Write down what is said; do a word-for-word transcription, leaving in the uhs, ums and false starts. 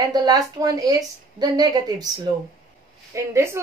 And the last one is the negative slope. In this